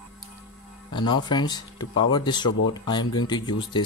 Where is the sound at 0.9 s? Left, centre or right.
Centre.